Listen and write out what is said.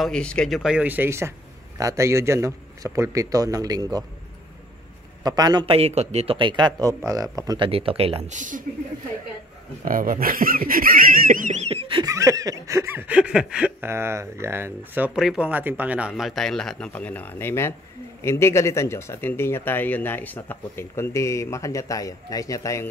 I-schedule kayo isa-isa. Tatayo dyan, no? Sa pulpito ng linggo. Paano paikot? Dito kay Kat o papunta dito kay Lance? Kay Kat. Yan. So, pray po ang ating Panginoon. Mahal tayong lahat ng Panginoon. Amen? Hindi galit ang Diyos at hindi niya tayo nais na takutin, kundi mahal niya tayo. Nais niya tayong